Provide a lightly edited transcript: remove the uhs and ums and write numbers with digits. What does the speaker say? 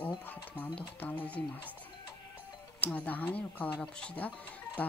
Об ҳатман духтан лозим аст. Ва даҳани рукаваро пӯшида.